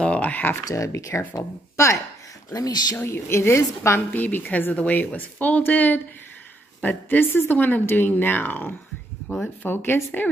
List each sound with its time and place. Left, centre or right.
0.0 s a sound: left
0.7 s speech: left
2.5 s speech: left
3.1 s a woman's voice: left
4.1 s a woman's voice: left